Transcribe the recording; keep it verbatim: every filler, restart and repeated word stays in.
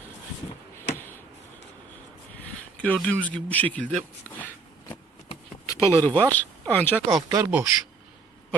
Gördüğümüz gibi bu şekilde tıpaları var ancak altlar boş.